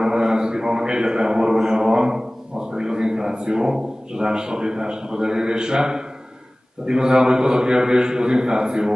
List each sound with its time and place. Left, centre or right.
0.0 s a man's voice: centre